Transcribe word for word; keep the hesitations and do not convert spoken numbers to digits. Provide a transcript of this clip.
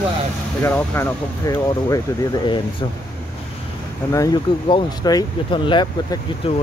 They got all kind of hotel all the way to the other end. So, and then you could go straight, you turn left, will take you to.